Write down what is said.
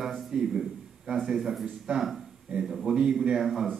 スティーブが制作した、ボニー・ブレアハウス。